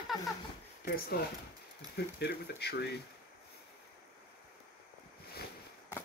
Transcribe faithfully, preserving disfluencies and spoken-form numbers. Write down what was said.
Okay, stop. Hit it with a tree.